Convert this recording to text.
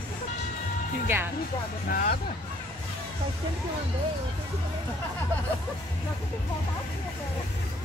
Obrigada. Obrigada. Nada. Faz tempo que eu andei, eu tenho que lembrar. Já tenho que voltar aqui agora.